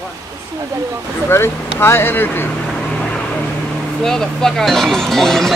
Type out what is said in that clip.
You ready? High energy. Flail the fuck out of you.